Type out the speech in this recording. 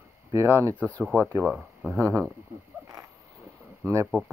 Piranica se uhvatila. Ne.